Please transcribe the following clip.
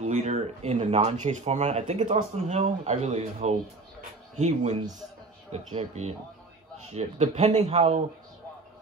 Leader in the non-chase format. I think it's Austin Hill. I really hope he wins the championship. Depending how